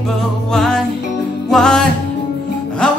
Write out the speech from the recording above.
But why?